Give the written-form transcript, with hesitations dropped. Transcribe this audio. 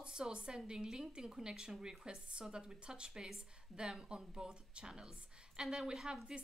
Also sending LinkedIn connection requests so that we touch base them on both channels. And then we have this.